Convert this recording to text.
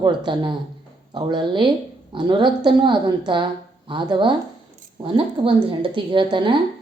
ಕೊಳ್ತಾನೆ. ಅವಳಲ್ಲಿ ಅನುರಕ್ತನೂ ಆದಂಥ ಮಾಧವ ವನಕ್ಕೆ ಬಂದು ಹೆಂಡತಿಗೆ ಹೇಳ್ತಾನೆ.